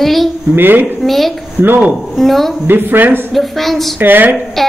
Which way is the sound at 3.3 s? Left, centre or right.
Centre.